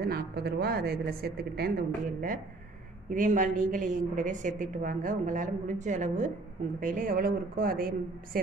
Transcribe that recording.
40 ரூபா. அதை இதில் சேர்த்துக்கிட்டேன் இந்த உண்டியலில். இதே மாதிரி நீங்களும் என் கூடவே சேர்த்துக்கிட்டு வாங்க. உங்களால் முடிஞ்ச அளவு உங்கள் கையில் எவ்வளோ இருக்கோ அதே.